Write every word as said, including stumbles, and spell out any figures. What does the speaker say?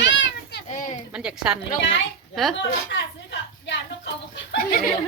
มันอยากสั่นเลยนะฮะ ซื้อกับยานกเขา